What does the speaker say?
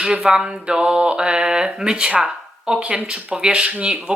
Używam do mycia okien czy powierzchni.